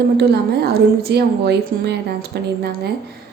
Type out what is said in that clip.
அது மட்டும் இல்லாமல் அருண் விஜய் அவங்க ஒய்ஃபுமே டான்ஸ் பண்ணியிருந்தாங்க.